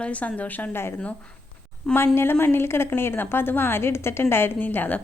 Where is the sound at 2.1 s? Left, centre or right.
Left.